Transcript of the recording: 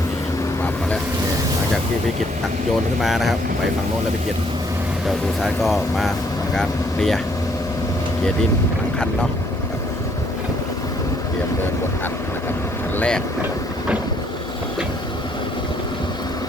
นี่ปรับมาแล้วนี่หลังจากที่พี่กิตตักโยนขึ้นมานะครับ ไปฝั่งโน้นแล้วพี่กิต เจ้าดูซานก็มาทำการเคลียร์ ดินหลังคันเนาะครับ เตรียมเดินบดอัดนะครับคันแรกนะครับ